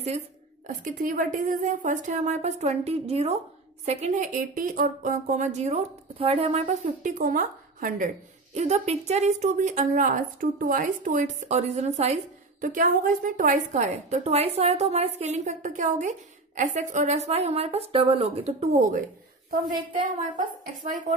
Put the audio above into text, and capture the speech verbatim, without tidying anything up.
इसके three vertices हैं। First है हमारे पास twenty zero, second है एटी और comma zero, third है हमारे पास fifty comma hundred. If the picture is to be enlarge to twice to its original size, तो क्या होगा इसमें ट्वाइस का है, तो ट्वाइस आया तो हमारा स्केलिंग फैक्टर क्या हो गए, एस एक्स और एस वाई हमारे पास डबल हो गए, तो टू हो गए। तो हम देखते हैं हमारे पास एक्स वाई।